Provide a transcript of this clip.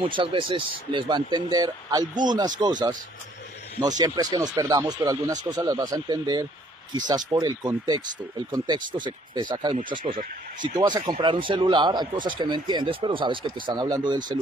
Muchas veces les va a entender algunas cosas, no siempre es que nos perdamos, pero algunas cosas las vas a entender quizás por el contexto. El contexto te saca de muchas cosas. Si tú vas a comprar un celular, hay cosas que no entiendes, pero sabes que te están hablando del celular.